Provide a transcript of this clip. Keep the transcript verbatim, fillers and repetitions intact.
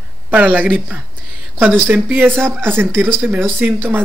Para la gripa. Cuando usted empieza a sentir los primeros síntomas